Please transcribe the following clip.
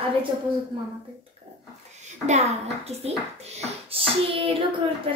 Aveți o poză cu mama, pentru că, da, chestii. Și lucruri.